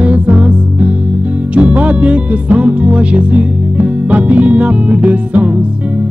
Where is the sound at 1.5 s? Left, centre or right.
Right.